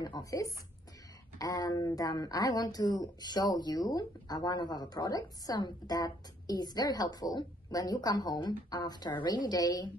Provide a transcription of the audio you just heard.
Office, and I want to show you one of our products that is very helpful when you come home after a rainy day.